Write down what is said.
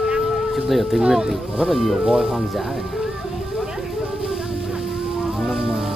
Trước đây ở Tây Nguyên thì có rất là nhiều voi hoang dã cả nhà. Những năm.